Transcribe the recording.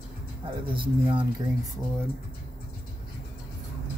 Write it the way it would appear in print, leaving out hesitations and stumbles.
Added this neon green fluid.